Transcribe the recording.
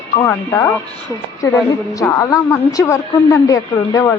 అంట. చూడండి, చాలా మంచి వర్క్ ఉందండి అక్కడ ఉండే.